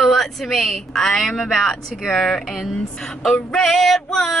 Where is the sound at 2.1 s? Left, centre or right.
Centre.